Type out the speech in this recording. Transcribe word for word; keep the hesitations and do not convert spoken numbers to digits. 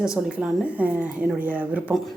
சொல்லிக்கலான்னு என்னுடைய விருப்பம்.